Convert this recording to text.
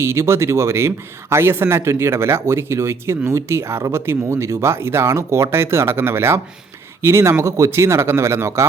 20 രൂപ വരെയും ISNR 20യുടെ വില ഒരു കിലോയ്ക്ക് 163 രൂപ. ഇതാണ് കോട്ടയത്ത് നടക്കുന്ന വില. ഇനി നമുക്ക് കൊച്ചിയിൽ നടക്കുന്ന വില നോക്കാം.